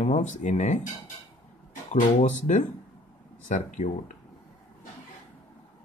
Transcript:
EMFs in a closed circuit.